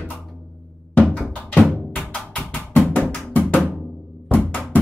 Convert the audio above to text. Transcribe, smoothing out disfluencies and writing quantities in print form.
(no speech)